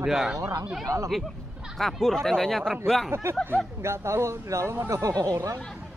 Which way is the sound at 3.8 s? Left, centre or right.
Right.